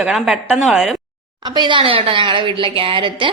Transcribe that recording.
വെക്കണം, പെട്ടെന്ന് വളരും. അപ്പൊ ഇതാണ് കേട്ടോ ഞങ്ങളുടെ വീട്ടിലെ ക്യാരറ്റ്.